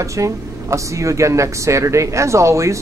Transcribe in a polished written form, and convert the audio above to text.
Watching. I'll see you again next Saturday. As always.